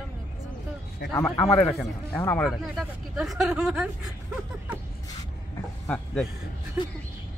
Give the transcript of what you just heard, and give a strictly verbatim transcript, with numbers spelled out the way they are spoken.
আমার আমারে ডাকেন এখন, এখন আমারে ডাকেন। কি দরকার আমার? হ্যাঁ, যাই।